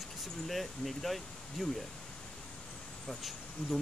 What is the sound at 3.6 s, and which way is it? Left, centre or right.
Speech, centre.